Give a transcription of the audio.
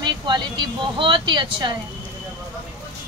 में क्वालिटी बहुत ही अच्छा है।